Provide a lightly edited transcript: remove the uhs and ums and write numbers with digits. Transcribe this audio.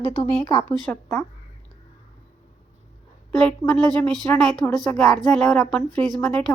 तुम्ही हे कापू शकता. प्लेटमधलं जे मिश्रण आहे थोडंसं गार झाल्यावर आपण फ्रीजमध्ये ठेवून.